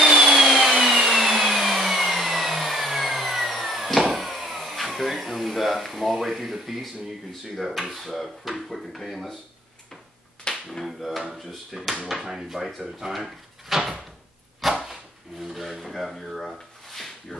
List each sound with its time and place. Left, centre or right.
0.0 s vacuum cleaner: centre
3.0 s a sound: centre
7.5 s speech: centre
10.5 s a sound: left
10.9 s speech: centre
12.2 s speech: centre
14.7 s dog: centre
15.4 s speech: centre
16.9 s a sound: centre